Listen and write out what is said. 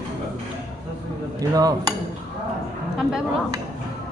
You know. 난 배불러.